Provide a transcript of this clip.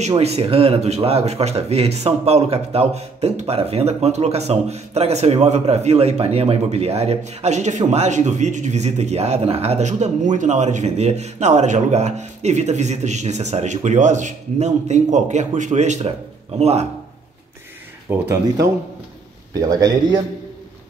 Regiões Serrana, dos Lagos, Costa Verde, São Paulo capital, tanto para venda quanto locação. Traga seu imóvel para a Vila Ipanema Imobiliária. Agende a filmagem do vídeo de visita guiada, narrada, ajuda muito na hora de vender, na hora de alugar. Evita visitas desnecessárias de curiosos, não tem qualquer custo extra. Vamos lá! Voltando então pela galeria.